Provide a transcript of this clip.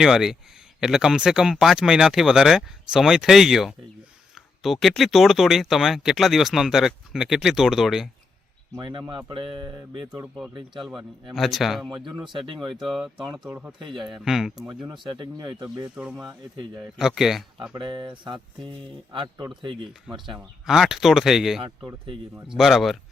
જાન્યુઆરી, એટલે કમસે કમ 5 મહિનાથી વધારે સમય થઈ ગયો. થઈ ગયો. તો કેટલી તોડ તોડી તમે? કેટલા દિવસના અંતરે ને કેટલી તોડ તોડી? મહિનામાં આપણે બે તોડ પકડીને ચાલવાની એમ. તો મજૂરનું સેટિંગ હોય તો ત્રણ તોડ થઈ જાય એમ. મજૂરનું સેટિંગ નહીં હોય તો બે તોડમાં એ થઈ જાય. એટલે આપણે 7થી 8 તોડ થઈ ગઈ મરચામાં. 8 તોડ થઈ ગઈ. 8 તોડ થઈ ગઈ મરચાં. બરાબર.